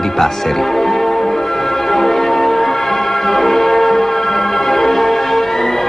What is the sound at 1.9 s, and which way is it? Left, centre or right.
Music, centre.